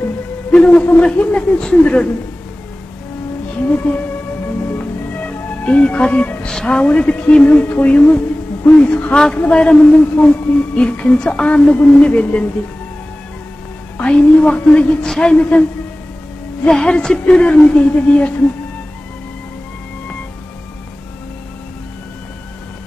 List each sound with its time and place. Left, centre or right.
0.5 s a sound: centre
1.1 s a woman's voice: centre
3.6 s speech: left
4.7 s music: left
6.5 s a woman's voice: centre
13.9 s a woman's voice: centre
16.6 s a woman's voice: centre